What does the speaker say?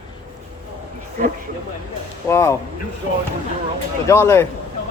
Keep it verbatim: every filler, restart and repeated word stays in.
ว้าว สุดยอดเลย